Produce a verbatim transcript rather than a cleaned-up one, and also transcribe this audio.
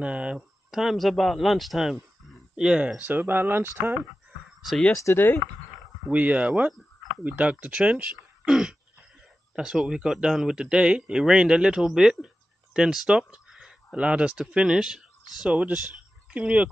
Uh, time's about lunchtime. Yeah, so about lunchtime. So yesterday we uh, what? We dug the trench. That's what we got done with the day. It rained a little bit, then stopped, allowed us to finish. So we're just giving you a